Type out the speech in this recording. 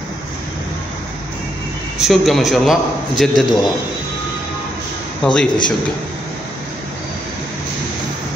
شقة ما شاء الله جددوها، نظيفة شقة.